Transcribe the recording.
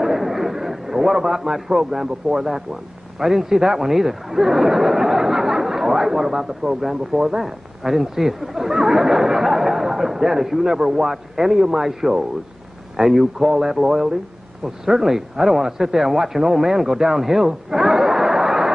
Well, what about my program before that one? I didn't see that one either. All right, what about the program before that? I didn't see it. Dennis, you never watch any of my shows, and you call that loyalty? Well, certainly. I don't want to sit there and watch an old man go downhill.